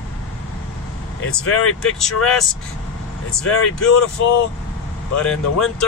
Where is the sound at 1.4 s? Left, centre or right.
Left.